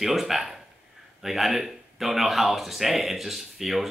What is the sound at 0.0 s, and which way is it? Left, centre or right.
Speech, centre.